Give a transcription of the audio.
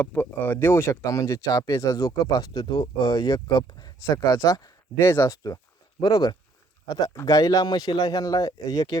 Cup देऊ शकता. म्हणजे चहा प्यायचा जो कप असतो तो एक कप सकाळचा द्यायचा असतो, बरोबर. आता गाईला, म्हशीला ह्यांना एक एक.